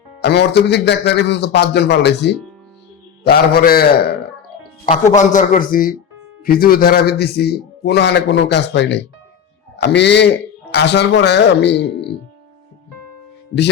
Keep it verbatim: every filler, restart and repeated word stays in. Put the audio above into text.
আমি orthopaedic doctor এই পর্যন্ত পাঁচজন পাল্টাইছি, তারপরে আকুপাঞ্চার করছি, ফিজিওথেরাপি দিছি, কোনো হানে কোনো কাজ পাই নাই। আমি আসার পরে আমি।